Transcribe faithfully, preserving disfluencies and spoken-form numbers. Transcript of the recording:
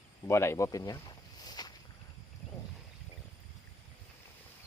บ่ได้บ่เป็นหยัง